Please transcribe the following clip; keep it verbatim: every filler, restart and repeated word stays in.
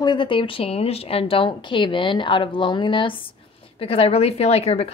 That they've changed, and don't cave in out of loneliness, because I really feel like you're becoming